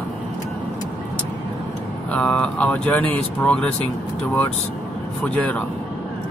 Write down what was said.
Our journey is progressing towards Fujairah.